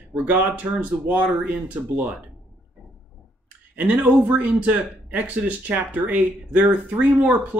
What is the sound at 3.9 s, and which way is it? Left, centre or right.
Speech, centre.